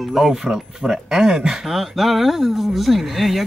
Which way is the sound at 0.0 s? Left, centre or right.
Centre.